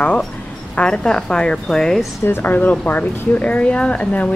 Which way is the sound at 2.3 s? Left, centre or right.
Left.